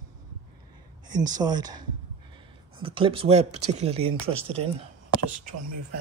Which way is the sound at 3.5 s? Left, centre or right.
Right.